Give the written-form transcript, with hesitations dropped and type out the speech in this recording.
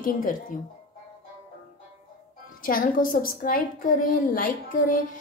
करती हूँ। चैनल को सब्सक्राइब करें, लाइक करें।